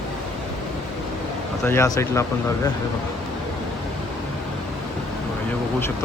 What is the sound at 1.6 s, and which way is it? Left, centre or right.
Speech, centre.